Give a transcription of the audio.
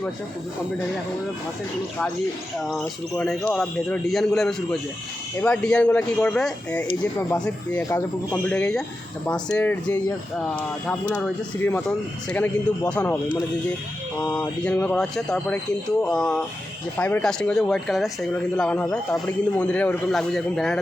পাচ্ছ পুরো কমপ্লিট হয়ে গেছে। এখন পর্যন্ত বাঁশের কোনো কাজই শুরু করে নাই। ওরা ভেতরে ডিজাইনগুলো এবার শুরু করেছে। এবার ডিজাইনগুলো কী করবে, এই যে বাঁশের কাজটা পুরো কমপ্লিট হয়ে গেছে, বাঁশের যে ইয়ে ধাপগুলো রয়েছে সিঁড়ির মতন, সেখানে কিন্তু বসানো হবে, মানে যে যে ডিজাইনগুলো করা হচ্ছে। তারপরে কিন্তু যে ফাইবার কাস্টিং হচ্ছে হোয়াইট কালারের, সেগুলো কিন্তু লাগানো হবে। তারপরে কিন্তু মন্দিরে ওরকম লাগবে, যেরকম ব্যানারটা।